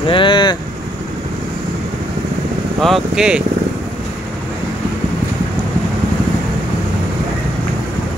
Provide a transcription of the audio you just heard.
Nah, oke.